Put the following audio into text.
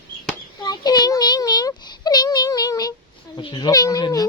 Ning, ning, ning. Ning, ning, ning, ning. Ning, ning, ning.